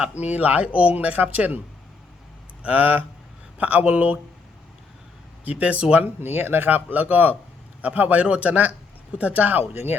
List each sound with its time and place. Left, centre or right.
0.2 s speech: right
2.6 s speech: right
5.5 s speech: right
6.1 s speech: right
9.7 s speech: right